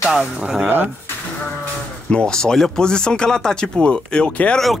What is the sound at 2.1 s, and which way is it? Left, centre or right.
Speech, centre.